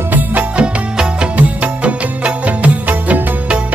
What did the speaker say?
(no speech)